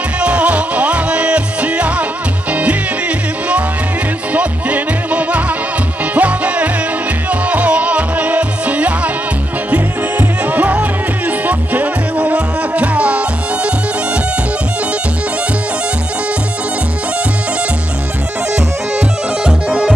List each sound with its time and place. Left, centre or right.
0.2 s music: right
4.3 s music: right
18.9 s music: centre